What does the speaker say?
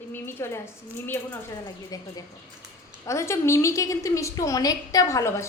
মিমি চলে আসছে, মিমি এখন ওর সাথে লাগিয়ে দেখো দেখো। অথচ মিমিকে কিন্তু মিষ্টু অনেকটা ভালোবাসে।